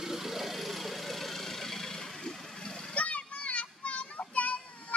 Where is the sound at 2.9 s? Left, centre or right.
Left.